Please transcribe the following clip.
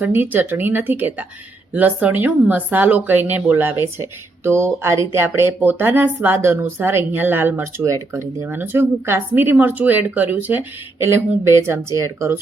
લસણની ચટણી નથી કહેતા, લસણિયો મસાલો કહીને બોલાવે છે. તો આ રીતે આપણે પોતાના સ્વાદ અનુસાર અહીંયા લાલ મરચું એડ કરી દેવાનું છે. હું કાશ્મીરી મરચું એડ કર્યું છે એટલે હું 2 ચમચી એડ કરું છું.